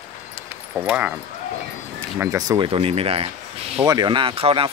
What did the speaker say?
ผมว่า มันจะสู้ไอ้ตัวนี้ไม่ได้ เพราะว่าเดี๋ยวหน้าเข้าหน้า